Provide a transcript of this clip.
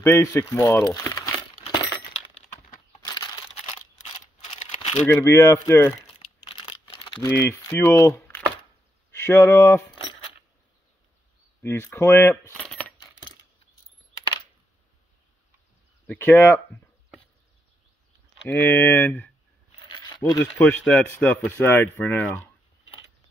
Basic model. We're going to be after the fuel shutoff, these clamps, the cap, and we'll just push that stuff aside for now.